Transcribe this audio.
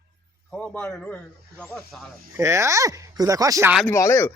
ဖုသးခွါစးဒံးမးလၢ။